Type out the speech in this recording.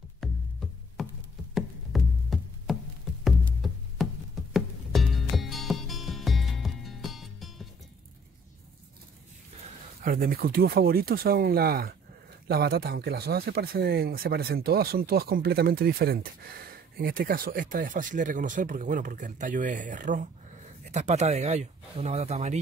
De mis cultivos favoritos son las batatas, aunque las hojas se parecen todas, son todas completamente diferentes. En este caso, esta es fácil de reconocer porque el tallo es rojo. Esta es pata de gallo, es una batata amarilla.